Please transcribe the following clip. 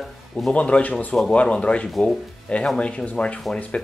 O novo Android que lançou agora, o Android Go, é realmente um smartphone espetacular.